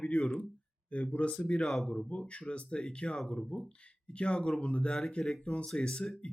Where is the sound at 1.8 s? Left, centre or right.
Left.